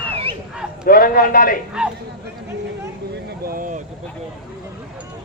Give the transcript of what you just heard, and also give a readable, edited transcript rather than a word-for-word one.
దూరంగా ఉండాలి.